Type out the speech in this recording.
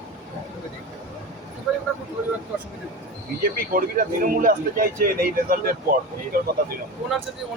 যোগাযোগ রাখুন, যোগাযোগ রাখতে অসুবিধা নেই। বিজেপি কর্মীরা তৃণমূলে আসতে চাইছেন এই রেজাল্টের পর, পরিষ্কার কথা তৃণমূল। ওনার যদি।